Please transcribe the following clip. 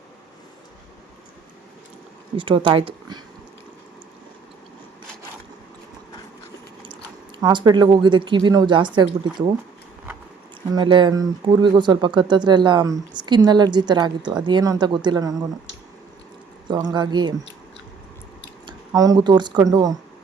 ಇಷ್ಟೊತ್ತಾಯಿತು. ಹಾಸ್ಪಿಟ್ಲಿಗೆ ಹೋಗಿದ್ದೆ, ಕಿವಿ ನೋವು ಜಾಸ್ತಿ ಆಗಿಬಿಟ್ಟಿತ್ತು. ಆಮೇಲೆ ಪೂರ್ವಿಗೂ ಸ್ವಲ್ಪ ಕತ್ತತ್ರ ಎಲ್ಲ ಸ್ಕಿನ್ ಅಲರ್ಜಿ ಥರ ಆಗಿತ್ತು. ಅದೇನು ಅಂತ ಗೊತ್ತಿಲ್ಲ ನನಗೂ. ಸೊ ಹಂಗಾಗಿ ಅವನಿಗೂ ತೋರಿಸ್ಕೊಂಡು.